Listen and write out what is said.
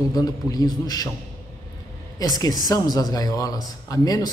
ou dando pulinhos no chão. Esqueçamos as gaiolas, a menos